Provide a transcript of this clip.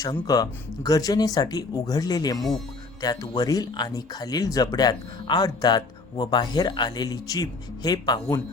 शंख, गर्जनेसाठी उघडलेले मुख, त्यात वरील आणि खालील जबड्यात 8 दात व बाहेर आलेली जीभ हे पाहून.